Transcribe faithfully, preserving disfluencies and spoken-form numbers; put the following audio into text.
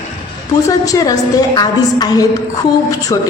पुसदचे रस्ते आधीच आहेत खूप छोटे.